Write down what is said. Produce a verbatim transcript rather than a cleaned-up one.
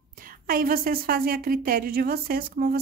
Aí, vocês fazem a critério de vocês, como vocês.